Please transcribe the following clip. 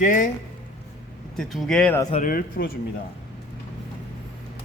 개, 밑에 두 개의 나사를 풀어줍니다.